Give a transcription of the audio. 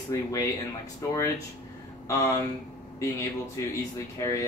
Weight and like storage, being able to easily carry